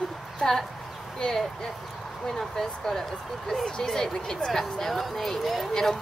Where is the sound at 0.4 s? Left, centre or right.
Centre.